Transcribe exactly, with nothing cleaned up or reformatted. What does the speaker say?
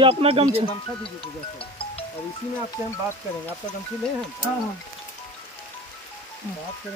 अपना गमछा गमछा दीजिए पूजा से, और इसी में आपसे हम बात करेंगे। आपका गमछी ले हम? हाँ हाँ। बात करेंगे।